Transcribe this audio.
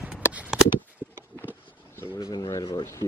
So it would have been right about here.